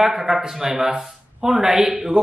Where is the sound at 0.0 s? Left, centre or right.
Centre.